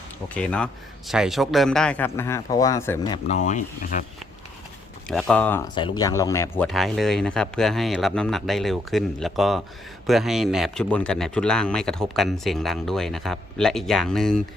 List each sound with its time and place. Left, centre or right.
0.3 s a man's voice: centre; by 4.0 s left
5.0 s speech: centre